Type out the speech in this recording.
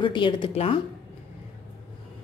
உருட்டி எடுத்துக்கலாம்.